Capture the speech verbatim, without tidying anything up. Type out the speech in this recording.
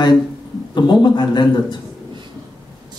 I, the moment I landed,